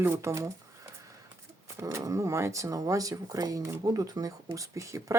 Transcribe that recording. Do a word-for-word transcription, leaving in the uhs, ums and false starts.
Лютому. Е, Ну, мається на увазі в Україні. Будуть в них успіхи.